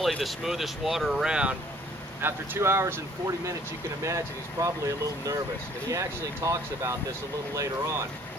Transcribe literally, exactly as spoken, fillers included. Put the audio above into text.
The smoothest water around. After two hours and forty minutes, you can imagine he's probably a little nervous. And he actually talks about this a little later on.